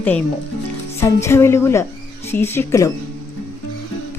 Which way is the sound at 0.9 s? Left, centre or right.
Centre.